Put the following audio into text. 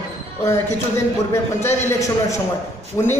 কিছুদিন পূর্বে পঞ্চায়েত ইলেকশনের সময় উনি।